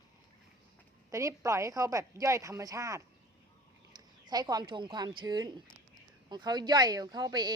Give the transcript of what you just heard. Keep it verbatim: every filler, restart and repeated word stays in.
แต่นี่ปล่อยให้เขาแบบย่อยธรรมชาติ ใช้ความชงความชื้น ของเขาย่อยของเขาไปเอง